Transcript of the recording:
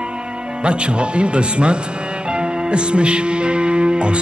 بچه ها، این قسمت اسمش.